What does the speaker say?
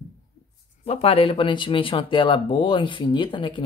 O aparelho aparentemente é uma tela boa, infinita, né? Que